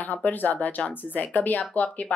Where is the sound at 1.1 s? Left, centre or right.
Left.